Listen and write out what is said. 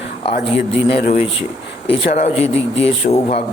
আজকের দিনে রয়েছে। এছাড়াও যে দিক দিয়ে সৌভাগ্য।